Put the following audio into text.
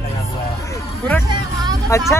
पूरा अच्छा।